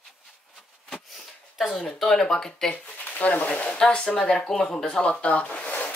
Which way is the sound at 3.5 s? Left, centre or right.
Centre.